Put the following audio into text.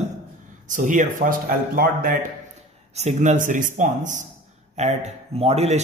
So here first I'll plot that signal's response at modulation.